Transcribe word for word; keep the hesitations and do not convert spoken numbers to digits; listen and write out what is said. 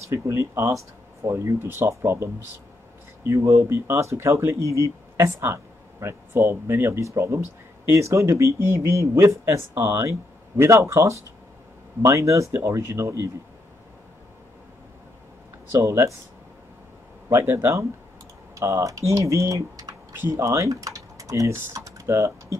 Frequently asked for you to solve problems. You will be asked to calculate E V S I, right? For many of these problems. It's going to be E V with S I without cost minus the original E V. So let's write that down. Uh, E V P I is the